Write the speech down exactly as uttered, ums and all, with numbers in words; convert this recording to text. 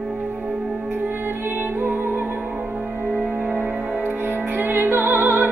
그리네. 그건.